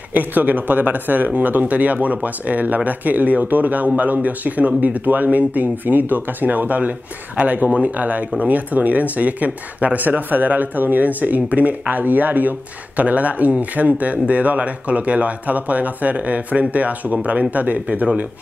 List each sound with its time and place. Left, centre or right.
0.1 s speech: right